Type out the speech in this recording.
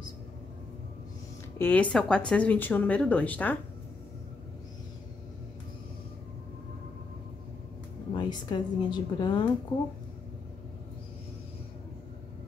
Esse é o 421, número 2, tá? Uma iscazinha de branco.